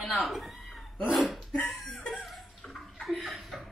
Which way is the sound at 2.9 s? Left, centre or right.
Centre.